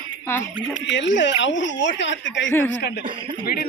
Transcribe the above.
ಎಲ್ಲ ಅವನು ಓಡಿ ಅಂತ ಕೈ ತಪ್ಸ್ಕೊಂಡು ಬಿಡಿ.